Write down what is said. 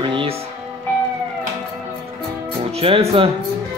Вниз. Получается.